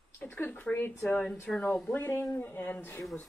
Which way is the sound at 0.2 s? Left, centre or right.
Left.